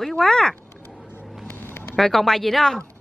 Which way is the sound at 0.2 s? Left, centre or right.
Centre.